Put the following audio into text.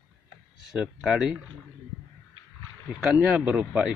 sekali. Ikannya berupa